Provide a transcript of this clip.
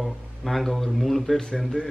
நாங்கள் ஒரு 3 பேர் சேர்ந்து.